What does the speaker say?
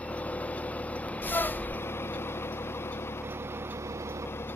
(no speech)